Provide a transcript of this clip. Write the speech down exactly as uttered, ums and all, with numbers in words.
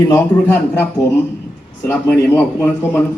พี่น้องทุกท่านครับผมสำหรับเมื่อนี้มอบข้อมูล